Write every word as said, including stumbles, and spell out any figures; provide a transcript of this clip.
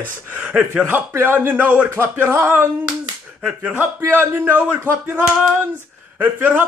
If you're happy and you know it, clap your hands. If you're happy and you know it, clap your hands. If you're happy.